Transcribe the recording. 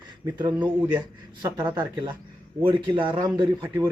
मित्रांनो, उद्या 17 तारखेला वडकीला रामदरी फाटीवर.